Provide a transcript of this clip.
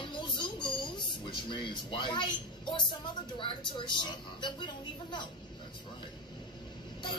Muzungus, which means white, or some other derogatory shit that we don't even know. That's right. They